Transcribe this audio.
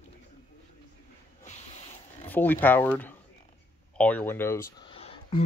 Fully powered, all your windows.